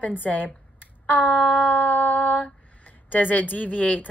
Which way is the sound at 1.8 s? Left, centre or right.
Left.